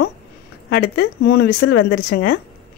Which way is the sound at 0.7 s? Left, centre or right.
Left.